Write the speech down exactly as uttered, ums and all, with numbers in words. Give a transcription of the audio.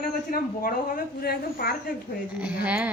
মনে করছিলাম বড় হবে, পুরো একদম পারফেক্ট হয়েছে। হ্যাঁ।